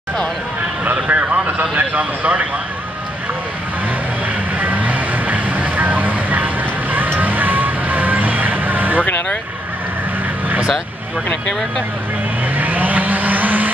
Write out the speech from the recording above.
Another pair of Hondas up next on the starting line. You working out all right? What's that? You working on camera okay?